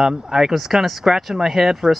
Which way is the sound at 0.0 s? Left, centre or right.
Centre.